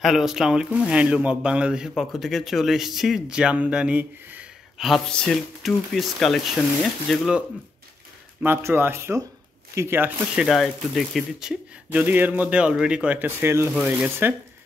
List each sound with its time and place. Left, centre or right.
0.0 s speech: centre
4.7 s speech: centre
5.1 s speech: centre
8.5 s speech: right
10.3 s speech: centre
11.9 s speech: right
13.4 s speech: right
13.8 s speech: centre